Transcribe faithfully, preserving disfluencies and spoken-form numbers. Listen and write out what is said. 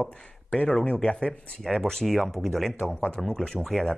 Pero lo único que hace, si ya de por sí va un poquito lento con cuatro núcleos y un giga de